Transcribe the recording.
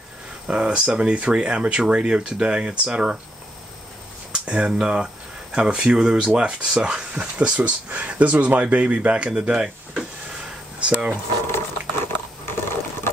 73 Amateur Radio Today, etc. And have a few of those left. So this was my baby back in the day. So.